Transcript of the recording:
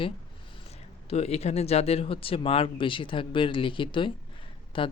তো এখানে যাদের হচ্ছে মার্ক বেশি থাকবে লিখিতই।